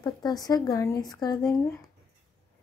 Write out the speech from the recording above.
पत्ता से गार्निश कर देंगे।